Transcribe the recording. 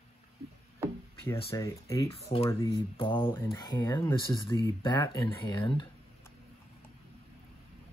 PSA 8 for the ball in hand. This is the bat in hand.